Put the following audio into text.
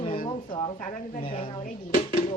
1 วง 2 สาวน้อยเพชรบ้านแพงเฮาได้ดี